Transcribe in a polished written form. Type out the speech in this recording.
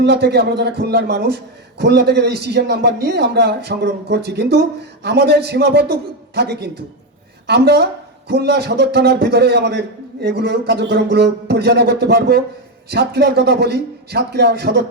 খুলনা থেকে আমরা যারা খুলনার মানুষ, খুলনা থেকে রেজিস্ট্রেশন নাম্বার নিয়ে আমরা সংগ্রহ করছি, কিন্তু আমাদের সীমাবদ্ধ থাকে। কিন্তু আমরা খুলনা সদর থানার ভিতরে আমাদের এগুলো কার্যক্রমগুলো পরিচালনা করতে পারবো। সাতক্ষীরার কথা বলি, সাতক্ষীরা সদর।